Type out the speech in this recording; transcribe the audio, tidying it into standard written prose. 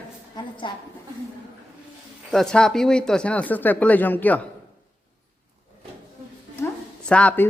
હાલો ચા પીવા. તો ચા પીવી તો ચેનલ સબસ્ક્રાઈબ કરી લેજો એમ કયો. ચા પીવી.